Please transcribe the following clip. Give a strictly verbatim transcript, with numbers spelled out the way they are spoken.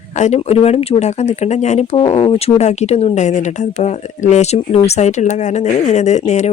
അതിനും ഒരുപാടും ചൂടാക്കാൻ നിൽക്കണ്ട. ഞാനിപ്പോൾ ചൂടാക്കിയിട്ടൊന്നും ഉണ്ടായിരുന്നില്ല കേട്ടോ. അതിപ്പോൾ ലേശം ലൂസായിട്ടുള്ള കാരണം തന്നെ ഞാനത് നേരെ.